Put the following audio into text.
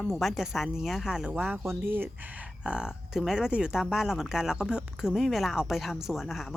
หมู่บ้านจัดสรรอย่างเงี้ยค่ะ หรือว่าคนที่ ถึงแม้ว่าจะอยู่ตามบ้านเราเหมือนกันเราก็คือไม่มีเวลาออกไปทำสวนนะคะ